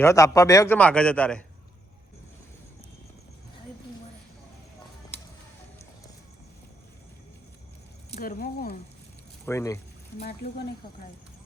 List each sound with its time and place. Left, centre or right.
0.0 s a man's voice: centre
8.1 s speech: left
9.5 s speech: centre